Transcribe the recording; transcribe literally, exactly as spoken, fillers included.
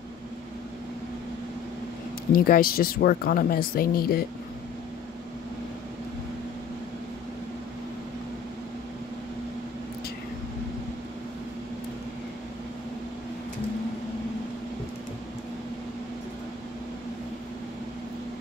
And you guys just work on them as they need it.